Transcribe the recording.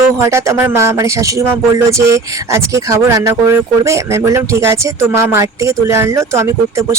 তো হঠাৎ আমার মা মানে শাশুড়ি মা বললো যে আজকে খাবো, রান্না করবে। আমি বললাম ঠিক আছে। তো মা মাঠ থেকে তুলে আনলো। তো আমি করতে বসে।